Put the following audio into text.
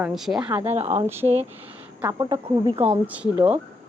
অংশে কাপড়টা খুবই কম ছিল।